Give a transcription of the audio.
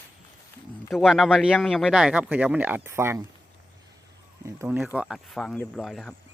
ทุกวันเอามาเลี้ยงมันยังไม่ได้ครับเขายังไม่ได้อัดฟาง นี่ตรงนี้ก็อัดฟางเรียบร้อยแล้วครับ